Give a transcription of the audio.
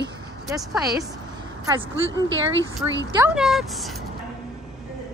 This place has gluten dairy free donuts.